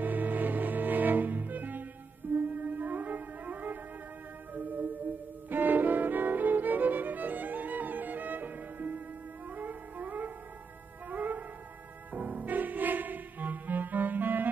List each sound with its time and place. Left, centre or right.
0.0 s music: right
5.5 s violin: right
9.5 s music: right